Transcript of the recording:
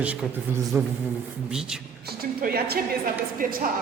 Ciężko tu znowu wbić. Przy czym to ja ciebie zabezpieczałam.